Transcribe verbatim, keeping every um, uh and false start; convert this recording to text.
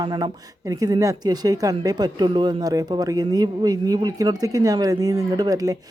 കാണണം, എനിക്ക് നിന്നെ അത്യാവശ്യമായി കണ്ടേ പറ്റുള്ളൂ എന്നറിയാം. അപ്പോൾ പറയും, നീ നീ വിളിക്കുന്നിടത്തേക്ക് ഞാൻ വരാം, നീ ഇങ്ങോട്ട് വരില്ലേ.